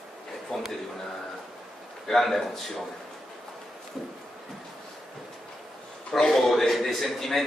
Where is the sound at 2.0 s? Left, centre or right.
Centre.